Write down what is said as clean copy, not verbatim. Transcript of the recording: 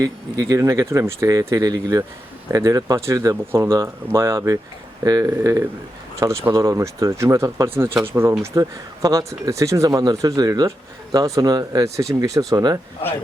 Yerine getirememişti EYT ile ilgili. Devlet Bahçeli de bu konuda bayağı bir çalışmalar olmuştu. Cumhuriyet Halk Partisi'nde çalışmalar olmuştu. Fakat seçim zamanları söz veriyorlar. Daha sonra seçim geçtikten sonra.